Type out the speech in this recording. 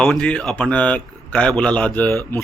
जी, आपण काय बोलाल आज?